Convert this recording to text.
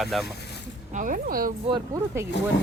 આદામાં. હવે નું બોર પૂરું થઈ ગયું બોર.